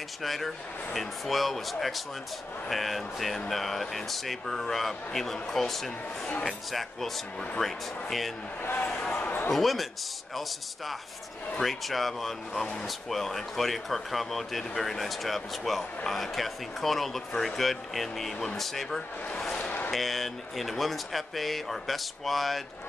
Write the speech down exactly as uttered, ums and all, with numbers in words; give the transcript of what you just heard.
Schneider in foil was excellent, and in, uh, in saber, uh, Elam Colson and Zach Wilson were great. In the women's, Elsa Stoft, great job on, on women's foil, and Claudia Carcamo did a very nice job as well. Uh, Kathleen Kono looked very good in the women's saber. And in the women's epee, our best squad,